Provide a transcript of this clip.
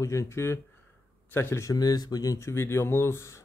Bugünkü çəkilişimiz, bugünkü videomuz.